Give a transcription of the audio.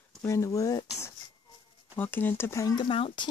We're in the woods, walking in Topanga Mountain.